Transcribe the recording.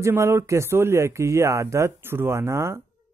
जमाल और केसोलिया की ये आदत छुड़वाना।